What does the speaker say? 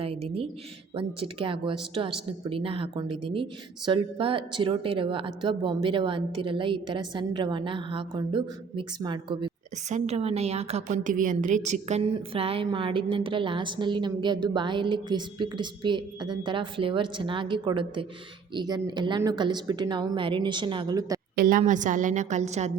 ಇದ್ದೀನಿ. ಒಂದು ಚಿಟಿಕೆ ಆಗುವಷ್ಟು ಅರ್ಶಿನದ ಪುಡಿನ ಹಾಕ್ಕೊಂಡಿದ್ದೀನಿ. ಸ್ವಲ್ಪ ಚಿರೋಟಿ ರವೆ ಅಥವಾ ಬಾಂಬೆ ರವೆ ಅಂತಿರಲ್ಲ, ಈ ಥರ ಸಣ್ಣ ರವಾನ ಹಾಕ್ಕೊಂಡು ಮಿಕ್ಸ್ ಮಾಡ್ಕೋಬೇಕು. ಸಣ್ಣ ರವಾನ ಯಾಕೆ ಹಾಕ್ಕೊತೀವಿ ಅಂದರೆ, ಚಿಕನ್ ಫ್ರೈ ಮಾಡಿದ ನಂತರ ಲಾಸ್ಟ್ನಲ್ಲಿ ನಮಗೆ ಅದು ಬಾಯಲ್ಲಿ ಕ್ರಿಸ್ಪಿ ಕ್ರಿಸ್ಪಿ ಅದೊಂಥರ ಫ್ಲೇವರ್ ಚೆನ್ನಾಗಿ ಕೊಡುತ್ತೆ. ಈಗ ಎಲ್ಲನೂ ಕಲಿಸ್ಬಿಟ್ಟು ನಾವು ಮ್ಯಾರಿನೇಷನ್ ಆಗಲು ಎಲ್ಲ ಮಸಾಲೆನ ಕಲಸಾದ.